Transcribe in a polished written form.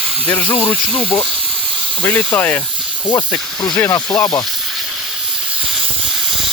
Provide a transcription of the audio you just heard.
Держу вручну, бо вилітає хвостик, пружина слаба.